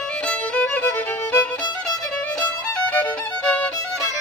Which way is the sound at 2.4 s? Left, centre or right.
Centre.